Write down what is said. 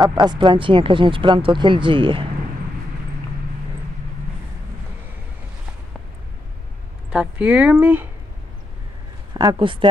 As plantinhas que a gente plantou aquele dia. Tá firme. A costela.